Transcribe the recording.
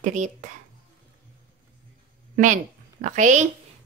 Treatment. Okay?